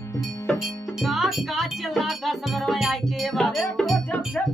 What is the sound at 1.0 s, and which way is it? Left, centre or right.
Music, centre.